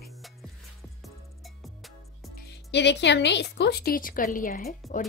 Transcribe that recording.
ये देखिए हमने इसको स्टिच कर लिया है और।